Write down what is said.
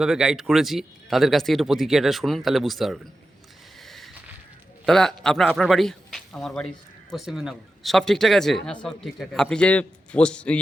Guide করেছি, তাদের কাছ থেকে একটু প্রতিক্রিয়াটা শুনুন, তাহলে বুঝতে পারবেন। দাদা, আপনার বাড়ি? আমার বাড়ি পশ্চিম মেদিনীপুর। সব ঠিকঠাক আছে? হ্যাঁ, সব ঠিকঠাক আছে। আপনি যে